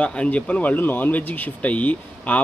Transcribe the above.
అని చెప్పని వాళ్ళు నాన్ వెజ్కి షిఫ్ట్ అయ్యి ఆ